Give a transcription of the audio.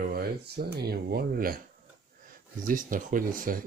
Открывается, и вуаля! Здесь находится.